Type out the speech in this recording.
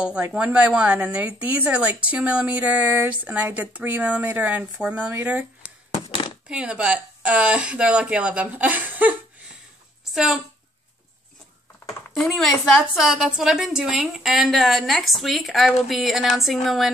Like one by one, and these are like 2 millimeters, and I did 3 millimeter and 4 millimeter. Pain in the butt. They're lucky I love them. So, anyways, that's what I've been doing, and next week I will be announcing the winner.